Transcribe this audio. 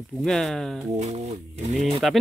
Bunga. Oh iya. Ini tapi.